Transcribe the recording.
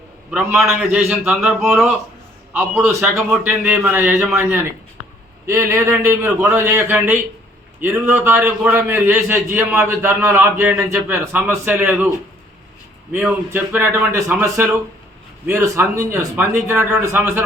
బ్రహ్మాండంగా చేసిన సందర్భంలో అప్పుడు శకముట్టింది మన యాజమాన్యానికి. ఏ లేదండి, మీరు గొడవ చేయకండి, 8వ తారీఖు కూడా మీరు చేసే జిఎం ఆఫీస్ ధర్నాలు ఆఫ్ చేయండి అని చెప్పారు. సమస్య లేదు, మేము చెప్పినటువంటి సమస్యలు, మీరు స్పందించినటువంటి సమస్యలు.